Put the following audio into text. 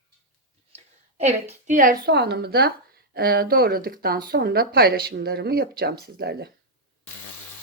Evet, diğer soğanımı da doğradıktan sonra paylaşımlarımı yapacağım sizlerle.